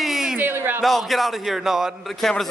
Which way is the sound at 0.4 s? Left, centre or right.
Right.